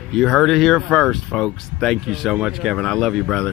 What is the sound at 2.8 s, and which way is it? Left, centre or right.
Speech, centre.